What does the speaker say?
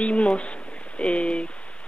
Vimos.